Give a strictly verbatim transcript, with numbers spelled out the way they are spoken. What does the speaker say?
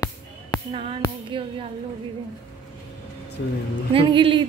ನಾನು ಹೋಗಿ ಹೋಗಿ ಅಲ್ಲಿ ಹೋಗಿದ್ದೀನಿ. ನನಗಿಲ್ಲಿ.